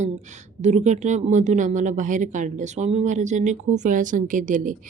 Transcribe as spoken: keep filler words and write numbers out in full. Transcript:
दुर्घटनामधून आम्हाला बाहेर काढलं. स्वामी महाराजांनी खूप वेळा संकेत दिले.